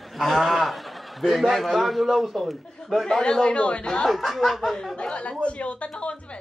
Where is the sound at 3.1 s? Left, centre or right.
Centre.